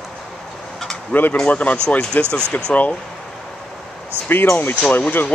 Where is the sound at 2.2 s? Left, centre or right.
Left.